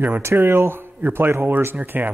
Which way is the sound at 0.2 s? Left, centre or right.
Right.